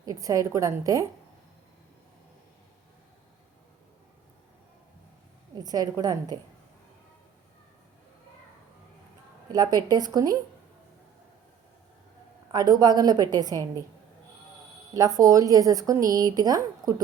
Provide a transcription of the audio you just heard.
ఇటు సైడ్ కూడా అంతే, ఇటు సైడ్ కూడా అంతే. ఇలా పెట్టేసుకుని అడుగు భాగంలో పెట్టేసేయండి. ఇలా ఫోల్డ్ చేసేసుకుని నీట్గా కుట్టు.